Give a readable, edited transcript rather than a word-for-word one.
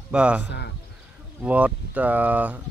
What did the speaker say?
បាទវត្ត។